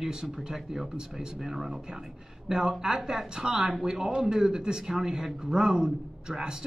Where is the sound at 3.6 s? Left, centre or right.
Right.